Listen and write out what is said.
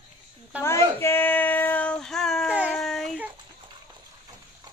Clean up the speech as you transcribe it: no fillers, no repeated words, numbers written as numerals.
Michael, hi!